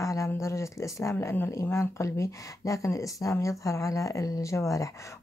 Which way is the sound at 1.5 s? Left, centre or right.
Left.